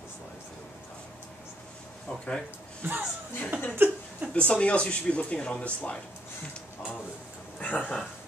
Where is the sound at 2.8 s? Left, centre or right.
Right.